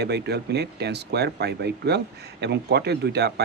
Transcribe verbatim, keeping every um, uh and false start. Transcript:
by twelve মিলে tan square pi by twelve এবং কটের দুইটা।